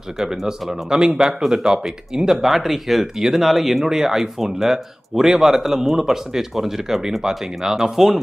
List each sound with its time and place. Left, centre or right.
0.2 s speech: centre
1.4 s speech: centre